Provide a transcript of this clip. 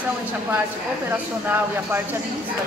Entre a parte operacional e a parte administrativa.